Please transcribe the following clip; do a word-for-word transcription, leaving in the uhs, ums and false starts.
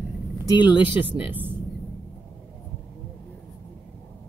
Deliciousness.